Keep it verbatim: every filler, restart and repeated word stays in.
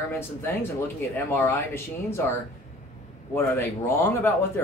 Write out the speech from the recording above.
And things and looking at M R I machines are, what are they wrong about what they're